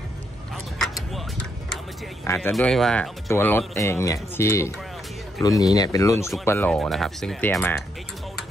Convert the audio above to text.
อาจจะด้วยว่าตัวรถเองเนี่ยที่ รุ่นนี้เนี่ยเป็นรุ่น super low นะครับ ซึ่งเตี้ยมาก